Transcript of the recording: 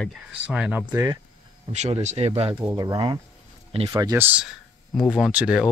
Sign up there. I'm sure there's airbag all around. And if I just move on to the